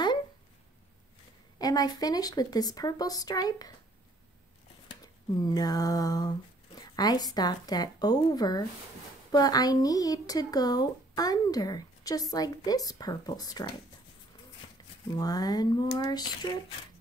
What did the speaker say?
Am I finished with this purple stripe? No, I stopped at over, but I need to go under, just like this purple stripe. One more strip.